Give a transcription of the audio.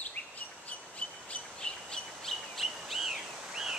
(no speech)